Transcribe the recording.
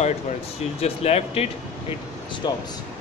How it works. You just left it, it stops.